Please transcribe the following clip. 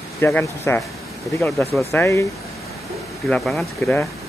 Dia akan susah. Jadi kalau sudah selesai di lapangan segera.